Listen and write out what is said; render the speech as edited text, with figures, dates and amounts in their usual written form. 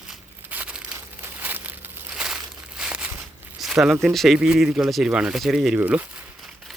സ്ഥലത്തിന്റെ ഷേപ്പ് ഈ രീതിക്കുള്ള ചെരിവാണ് കേട്ടോ, ചെറിയ ചെരിവേ ഉള്ളൂ.